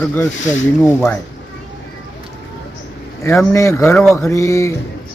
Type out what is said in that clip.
સ્વર્ગસ્થ વિનુભાઈ, એમની ઘરવખરી.